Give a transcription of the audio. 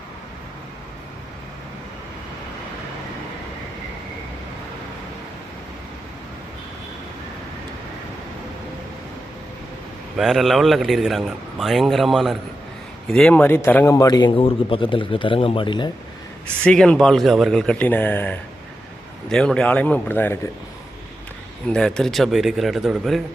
வேறு லெவலில் கட்டியிருக்கிறாங்க, பயங்கரமான இருக்குது. இதே மாதிரி தரங்கம்பாடி, எங்கள் ஊருக்கு பக்கத்தில் இருக்கிற தரங்கம்பாடியில் சீகன் பால்கு அவர்கள் கட்டின தேவனுடைய ஆலயமும் இப்படி தான் இருக்குது. இந்த திருச்சபை இருக்கிற இடத்தோட பேர்.